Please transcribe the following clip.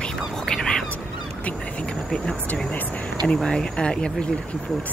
People walking around. I think they think I'm a bit nuts doing this. Anyway, yeah, really looking forward to